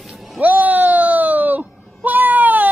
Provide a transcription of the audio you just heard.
Wow! Wow!